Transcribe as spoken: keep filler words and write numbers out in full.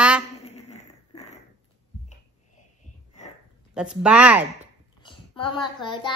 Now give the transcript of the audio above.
That's bad. Mama, close.